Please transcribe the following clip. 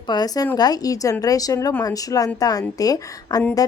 పర్సన్గా ఈ జనరేషన్లో మనుషులంతా అంతే. అందరి.